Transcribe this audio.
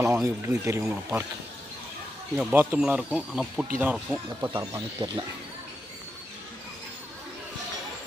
வாங்க எப்படின்னு தெரியும் உங்களுக்கு பார்க். இங்கே பாத்ரூம்லாம் இருக்கும், ஆனால் பூட்டி தான் இருக்கும். எப்போ திறப்பாங்கன்னு தெரில.